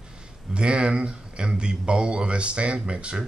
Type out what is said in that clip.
Then in the bowl of a stand mixer,